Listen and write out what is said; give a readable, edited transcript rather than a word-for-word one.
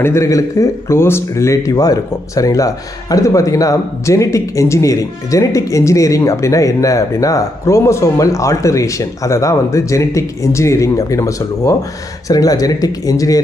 மனிதர்களுக்கு க்ளோஸ் ரிலேட்டிவாக இருக்கும். சரிங்களா? அடுத்து பார்த்தீங்கன்னா genetic engineering. Genetic engineering அப்படின்னா என்ன அப்படின்னா குரோமோசோமல் ஆல்டரேஷன், அதை தான் வந்து ஜெனட்டிக் இன்ஜினியரிங் அப்படின்னு நம்ம சொல்லுவோம். சரிங்களா? Genetic engineering.